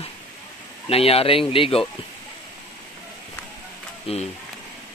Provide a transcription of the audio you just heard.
Nangyaring ligo.